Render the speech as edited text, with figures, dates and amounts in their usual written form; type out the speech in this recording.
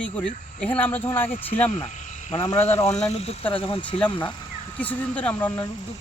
করি। এখানে আমরা যখন আগে ছিলাম না, মানে আমরা যারা অনলাইন উদ্যোক্তারা যখন ছিলাম না, কিছুদিন ধরে আমরা অনলাইন উদ্যোগ।